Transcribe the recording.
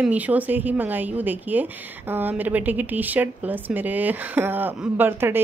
मीशो से ही मंगाई हूँ। देखिए मेरे बेटे की T shirt plus मेरे बर्थडे।